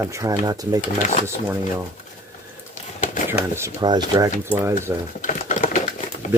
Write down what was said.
I'm trying not to make a mess this morning, y'all. I'm trying to surprise dragonflies.